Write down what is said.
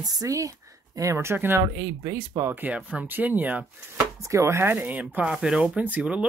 See, and we're checking out a baseball cap from Tianya. Let's go ahead and pop it open, see what it looks